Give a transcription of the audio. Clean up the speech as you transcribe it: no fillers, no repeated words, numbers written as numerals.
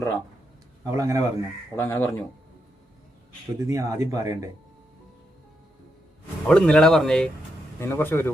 അവൾ അങ്ങനെ പറഞ്ഞു. അവളങ്ങനെ പറഞ്ഞു. ഇത് നീ ആദ്യം പറയണ്ടേ? അവൾ ഇന്നലെടാ പറഞ്ഞേ നിന്നെ കുറച്ച്.